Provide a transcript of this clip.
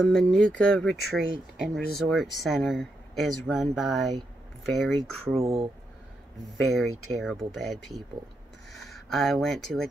The Manuka Retreat and Resort Center is run by very cruel, very terrible, bad people. I went to a